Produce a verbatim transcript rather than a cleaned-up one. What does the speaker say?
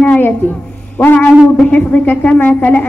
عنايته، وارعه بحفظك كما كلأ.